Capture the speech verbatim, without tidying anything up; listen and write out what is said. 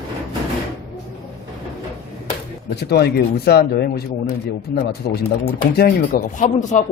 며칠 동안 이게 울산 여행 오시고 오늘 이제 오픈날 맞춰서 오신다고 우리 공태 형님 아까 화분도 사갖고.